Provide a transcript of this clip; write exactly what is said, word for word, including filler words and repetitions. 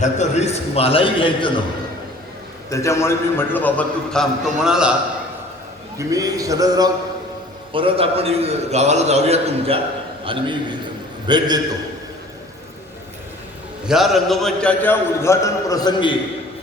ह्याचं रिस्क मलाही घ्यायचं नव्हतं. त्याच्यामुळे मी म्हटलं, बाबा तू थांब. तो म्हणाला की मी शरदराव, परत आपण गावाला जाऊया तुमच्या आणि मी भेट देतो. ह्या रंगमंचाच्या उद्घाटन प्रसंगी.